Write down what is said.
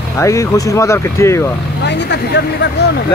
Ah, iki khusus motor gede kok. Nah, ini tadi kan liwat ngono.